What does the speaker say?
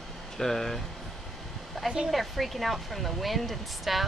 Okay. I think they're freaking out from the wind and stuff.